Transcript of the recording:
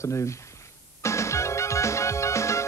Afternoon.